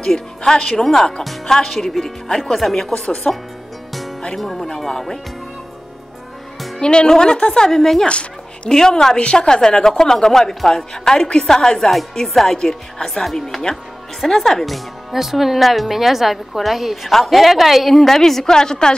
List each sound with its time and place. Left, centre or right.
0.0 s a woman's voice: centre
4.4 s a woman's voice: centre
6.8 s a woman's voice: left
8.1 s a sound: left
8.7 s a woman's voice: centre